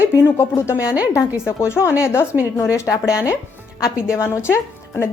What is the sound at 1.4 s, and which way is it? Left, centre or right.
Speech, left.